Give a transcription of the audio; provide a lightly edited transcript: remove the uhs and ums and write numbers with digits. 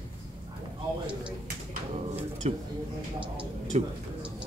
2. 2.